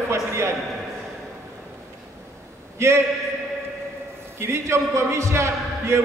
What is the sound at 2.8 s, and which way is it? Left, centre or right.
Speech, right.